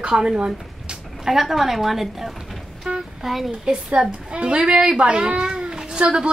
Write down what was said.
Common one. I got the one I wanted though. Bunny. It's the blueberry bunny. So the